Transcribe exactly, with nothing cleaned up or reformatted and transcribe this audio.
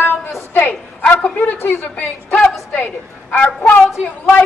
Around the state. Our communities are being devastated. Our quality of life.